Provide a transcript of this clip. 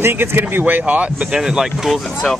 I think it's gonna be way hot, but then it like cools itself.